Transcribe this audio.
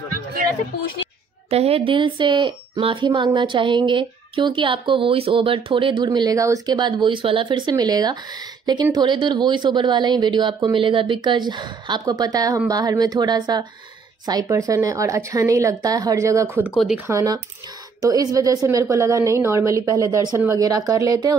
तहे दिल से माफ़ी मांगना चाहेंगे क्योंकि आपको वॉइस ओवर थोड़े दूर मिलेगा, उसके बाद वॉइस वाला फिर से मिलेगा, लेकिन थोड़े दूर वॉइस ओवर वाला ही वीडियो आपको मिलेगा। Because आपको पता है हम बाहर में थोड़ा सा साई पर्सन है और अच्छा नहीं लगता है हर जगह खुद को दिखाना, तो इस वजह से मेरे को लगा नहीं, नॉर्मली पहले दर्शन वगैरह कर लेते हैं।